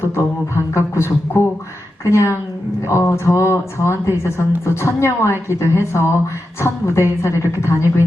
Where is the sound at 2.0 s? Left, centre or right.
Left.